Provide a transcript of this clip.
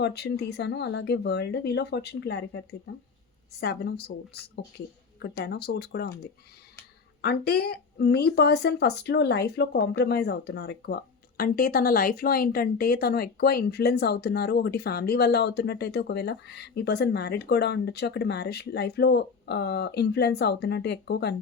Fortune తీసాను. అలాగే world, wheel of fortune clarifier తీద్దాం. Seven of swords. Okay. ఇక్కడ ten of swords కూడా ఉంది. అంటే మీ పర్సన్ ఫస్ట్లో లైఫ్లో కాంప్రమైజ్ అవుతున్నారు ఎక్కువ. అంటే తన లైఫ్లో ఏంటంటే తను ఎక్కువ ఇన్ఫ్లుయెన్స్ అవుతున్నారు. ఒకటి ఫ్యామిలీ వల్ల అవుతున్నట్టయితే, ఒకవేళ మీ పర్సన్ మ్యారీడ్ కూడా ఉండొచ్చు. అక్కడ మ్యారేజ్ లైఫ్లో ఇన్ఫ్లుయెన్స్ అవుతున్నట్టు ఎక్కువ.